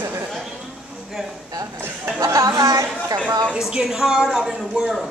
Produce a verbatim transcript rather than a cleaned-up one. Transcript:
Okay. All right, come on. It's getting hard out in the world.